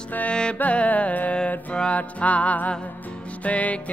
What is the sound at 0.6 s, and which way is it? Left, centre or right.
Music, left.